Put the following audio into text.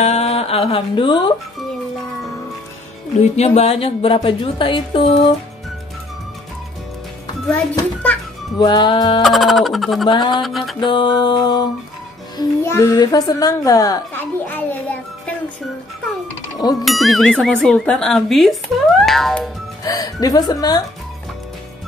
Alhamdulillah. Duitnya banyak, berapa juta itu? 2 juta. Wow, untung banyak dong. Iya. Dede Deva senang nggak? Tadi ada datang Sultan. Oh gitu, dibeli sama Sultan abis. Deva senang?